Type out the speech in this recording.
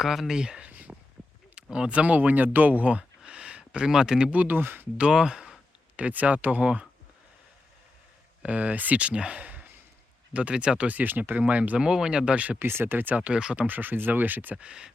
Шикарний. От, замовлення довго приймати не буду до 30 січня. До 30 січня приймаємо замовлення. Далі після 30-го, якщо там ще щось залишиться,